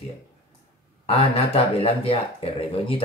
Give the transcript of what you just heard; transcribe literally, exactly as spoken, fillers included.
A Nata Belandia Erredoñita.